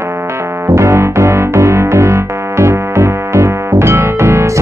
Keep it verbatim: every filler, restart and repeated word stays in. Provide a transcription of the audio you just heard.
(no speech)